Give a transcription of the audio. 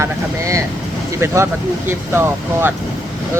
นะคะแม่สิไปทอดปลาทูเค็มต่อก่อน